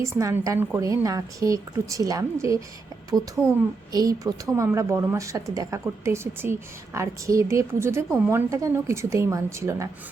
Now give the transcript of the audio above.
স্নান টান করে না খেয়ে একটু ছিলাম যে এই প্রথম আমরা বড়মার সাথে দেখা করতে এসেছি আর খেয়ে দিয়ে পুজো দেবো, মনটা যেন কিছুতেই মানছিল না।